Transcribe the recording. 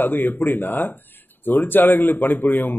அதுவும் எப்படின்னா, தொழிற்சாலைகளில் பணிபுரியும்.